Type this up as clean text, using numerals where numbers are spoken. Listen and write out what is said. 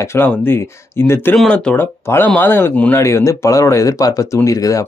ஆக்சுவலாக வந்து இந்த திருமணத்தோட பல மாதங்களுக்கு முன்னாடி வந்து பலரோட எதிர்பார்ப்பை தூண்டி இருக்குது.